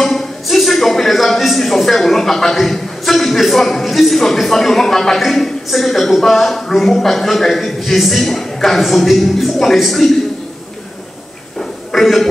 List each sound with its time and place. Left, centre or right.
0.0 s speech: centre
11.9 s speech: centre